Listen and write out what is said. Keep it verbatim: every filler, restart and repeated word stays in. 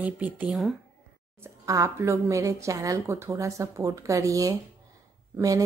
पीती हूँ। आप लोग मेरे चैनल को थोड़ा सपोर्ट करिए। मैंने।